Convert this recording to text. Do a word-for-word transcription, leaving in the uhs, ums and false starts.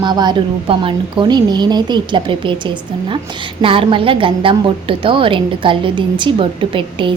అమ్మవారు రూపం అనుకొని నేనైతే ఇట్లా ప్రిపేర్ చేస్తున్నా. నార్మల్గా గంధం బొట్టుతో రెండు కళ్ళు దించి బొట్టు పెట్టేసి.